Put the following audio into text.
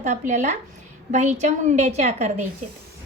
आपल्याला बाहीच्या मुंड्याचे आकार द्यायचे.